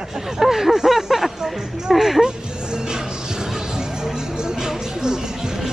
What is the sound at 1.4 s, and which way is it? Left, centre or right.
Speech, centre.